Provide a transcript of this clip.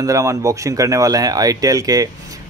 अंदर हम अनबॉक्सिंग करने वाले हैं आईटेल के।